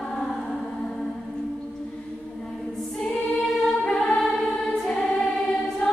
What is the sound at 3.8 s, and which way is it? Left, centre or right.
Choir, centre.